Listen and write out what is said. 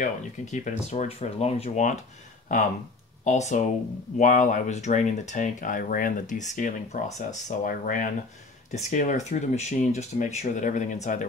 And you can keep it in storage for as long as you want. Also, while I was draining the tank, I ran the descaling process. So I ran descaler through the machine just to make sure that everything inside there